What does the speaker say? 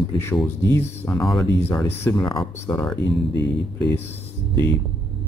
Simply shows these, and all of these are the similar apps that are in the.